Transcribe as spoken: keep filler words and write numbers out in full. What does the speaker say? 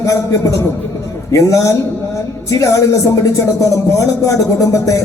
കണക്കപ്പെടുന്നു. എന്നാൽ ചില ആളുകളെ സംബന്ധിച്ചിടത്തോളം പാണക്കാട് കുടുംബത്തെ.